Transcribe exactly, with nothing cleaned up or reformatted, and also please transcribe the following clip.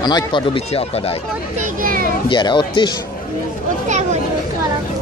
A Nagy Pardubici akadály. Ott igen. Gyere, ott is. Ott te vagy ott valahol.